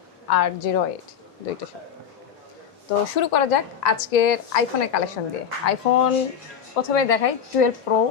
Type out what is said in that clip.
আর 08 দুইটা শপ। তো শুরু করা যাক আজকের আইফোনের কালেকশন দিয়ে। আইফোন প্রথমে দেখাই 12 প্রো।